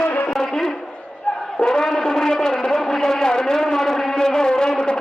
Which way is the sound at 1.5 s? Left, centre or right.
Centre.